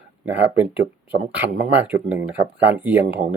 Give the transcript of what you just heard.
นะฮะเป็นจุดสำคัญมากๆจุดหนึ่งนะครับ การเอียงของ